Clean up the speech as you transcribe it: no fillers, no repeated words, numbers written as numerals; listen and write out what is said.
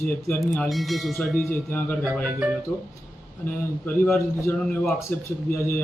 જે અત્યારની હાલની જે સોસાયટી છે ત્યાં આગળ રહેવા ગયેલો હતો અને પરિવારજનોનો એવો આક્ષેપ છે કે આજે.